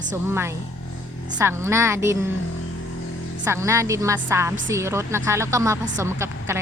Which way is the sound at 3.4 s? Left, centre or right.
Centre.